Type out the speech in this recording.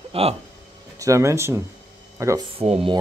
Oh, did I mention I got 4 more